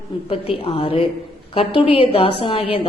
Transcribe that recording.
36. கர்த்தருடைய தாசனாகிய.